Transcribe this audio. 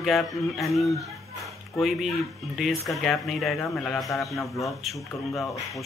Gap यानी कोई भी डेज़ का गैप नहीं रहेगा। मैं लगातार अपना व्लॉग शूट करूँगा और पोस्ट।